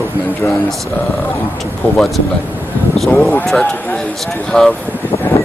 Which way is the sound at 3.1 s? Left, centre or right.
Left.